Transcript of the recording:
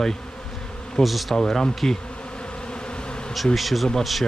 Pozostałe ramki. Oczywiście zobaczcie,